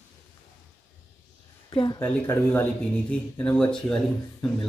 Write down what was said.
क्या? पहले कड़वी वाली पीनी थी, मैंने वो अच्छी वाली मिला।